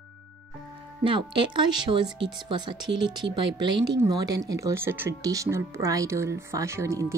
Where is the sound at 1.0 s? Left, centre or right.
Centre.